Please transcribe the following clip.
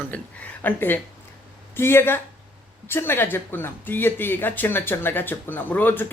ఉంటుంది. అంటే తీయగా చిన్నగా చెప్పుకుందాం, తీయ తీయగా చిన్న చిన్నగా చెప్పుకుందాం. రోజుకి.